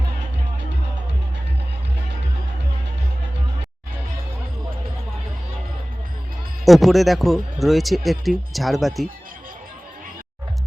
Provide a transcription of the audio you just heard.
ওপরে দেখো রয়েছে একটি ঝাড়বাতি।